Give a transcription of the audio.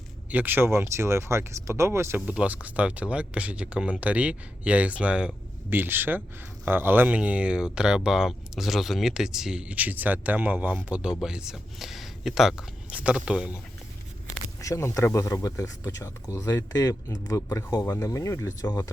Якщо вам ці лайфхаки сподобаються, будь ласка, ставте лайк, пишіть коментарі, я їх знаю більше, але мені треба зрозуміти, чи ця тема вам подобається. І так, стартуємо. Що нам треба зробити спочатку? Зайти в приховане меню, для цього.